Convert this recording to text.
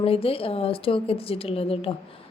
നമ്മളിത് സ്റ്റോക്ക് എത്തിച്ചിട്ടുള്ളത് കേട്ടോ.